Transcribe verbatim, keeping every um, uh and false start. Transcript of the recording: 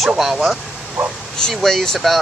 Chihuahua. She weighs about